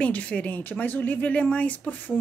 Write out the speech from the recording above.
Bem diferente, mas o livro ele é mais profundo.